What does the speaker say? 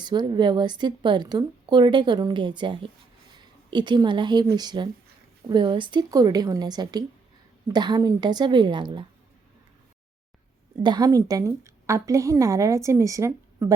गॅसवर व्यवस्थित परतून कोरडे करून घ्यायचे आहे. इथे मला हे मिश्रण व्यवस्थित कोरडे होण्यासाठी 10 मिनिटाचा वेळ लागला. 10 मिनिटांनी आपले हे नारळाचे मिश्रण.